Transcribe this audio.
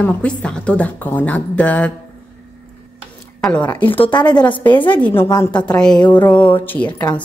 Abbiamo acquistato da Conad. Allora, il totale della spesa è di 93 euro circa.